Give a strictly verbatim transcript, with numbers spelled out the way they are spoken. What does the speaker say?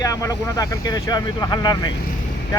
आम्हाला गुन्हा दाखल केल्याशिवाय आम्ही इथून हलणार नाही. त्या.